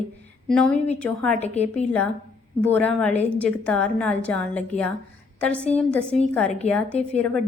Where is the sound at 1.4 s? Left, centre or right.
Left.